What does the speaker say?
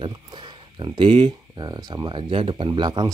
Nanti sama aja depan belakang.